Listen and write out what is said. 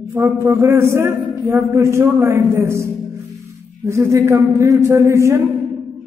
For progressive, you have to show like this. This is the complete solution.